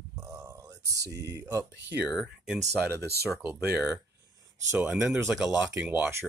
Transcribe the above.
Let's see, up here inside of this circle there. So, and then there's like a locking washer.